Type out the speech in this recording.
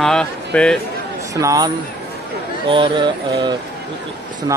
यहाँ पे स्नान और स्नान।